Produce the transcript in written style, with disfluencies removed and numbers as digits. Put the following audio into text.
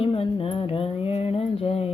Srimannarayana Jaya.